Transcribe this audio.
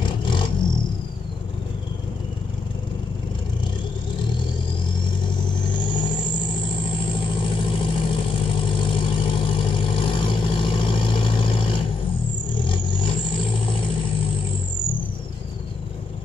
(no speech)